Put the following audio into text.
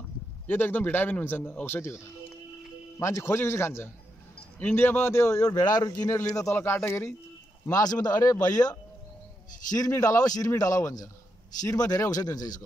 यो त एकदम भिटामिन हुन्छ नि त, औषधि हो त, मान्छे खोजी खोजी खान्छ। इन्डियामा त्यो यो भेडाहरू किनेर लिँदा तल काट्दाखेरि मासुमा त अरे भैया सिरमी ढलाउ सिरमी ढलाउ भन्छ, शिरमा धेरै औषधि हुन्छ यसको।